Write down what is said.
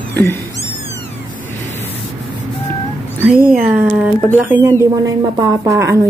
Ayan. Paglaki niyan, di mo na yung mapapa, ano.